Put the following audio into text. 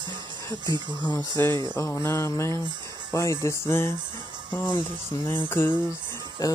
People gonna say, oh nah man, why you dissing them? Oh, I'm dissing them cause.